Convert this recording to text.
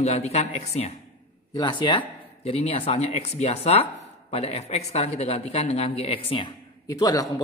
Menggantikan X-nya. Jelas ya? Jadi ini asalnya X biasa, pada fx sekarang kita gantikan dengan gx-nya. Itu adalah.